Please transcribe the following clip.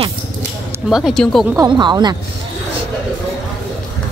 Bữa khai trương cô cũng có ủng hộ nè.